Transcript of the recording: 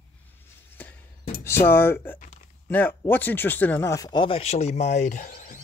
So now, what's interesting enough, I've actually made